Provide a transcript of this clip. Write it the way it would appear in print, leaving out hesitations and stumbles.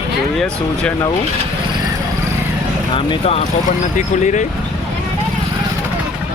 જોઈએ શું છે નવું. આમની તો આંખો પણ નથી ખુલી રહી.